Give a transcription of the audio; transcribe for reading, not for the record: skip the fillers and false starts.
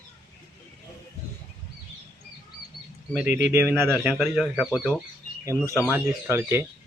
તમે રીરી દેવીના દર્શન કરી શકો છો. એમનું સમાધિ સ્થળ છે.